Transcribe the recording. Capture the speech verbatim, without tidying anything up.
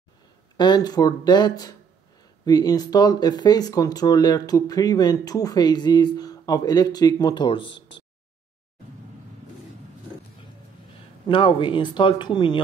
And for that, we installed a phase controller to prevent two phases of electric motors. Now we install two mini.